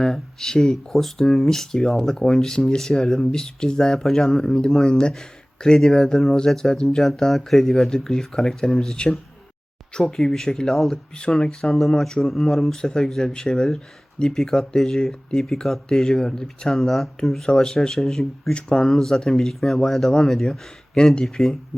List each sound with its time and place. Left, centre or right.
0.0 s speech: centre
10.9 s speech: centre